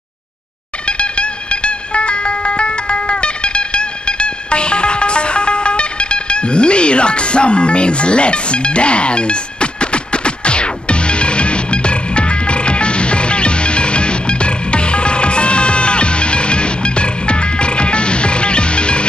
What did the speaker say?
Miraksam means let's dance.